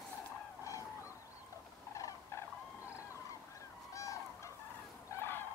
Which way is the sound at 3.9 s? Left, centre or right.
Left.